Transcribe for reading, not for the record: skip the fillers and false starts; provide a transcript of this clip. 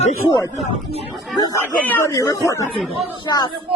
Виходь! Виходь, виходь отсюда! Сейчас.